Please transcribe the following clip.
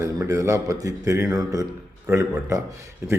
Management இதெல்லாம் பற்றி தெரியணுன்றது கேள்விப்பட்டால் இது.